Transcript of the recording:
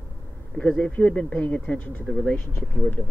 Because if you had been paying attention to the relationship you were